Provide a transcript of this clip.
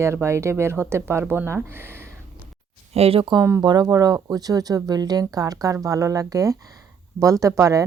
আর বাইরে বের হতে পারবো না। এইরকম বড় বড় উঁচু উঁচু বিল্ডিং কার কার ভালো লাগে বলতে পারেন।